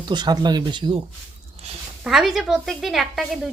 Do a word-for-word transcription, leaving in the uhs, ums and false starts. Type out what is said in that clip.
তো স্বাদ লাগে বেশি গো। ভাবি যে প্রত্যেকদিন একটাকে দুই।